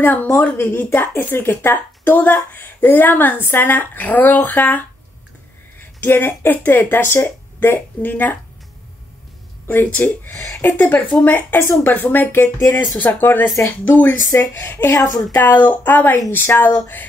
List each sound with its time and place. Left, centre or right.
0.0 s speech: left
9.7 s speech: left